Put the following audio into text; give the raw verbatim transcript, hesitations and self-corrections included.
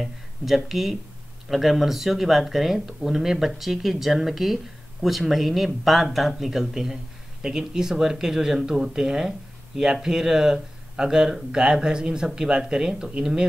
जबकि अगर मनुष्यों की बात करें तो उनमें बच्चे के जन्म के कुछ महीने बाद दांत निकलते हैं। लेकिन इस वर्ग के जो जंतु होते हैं या फिर अगर गाय भैंस इन सब की बात करें तो इनमें।